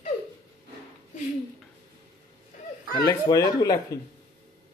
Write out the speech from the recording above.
Alex, why are you laughing?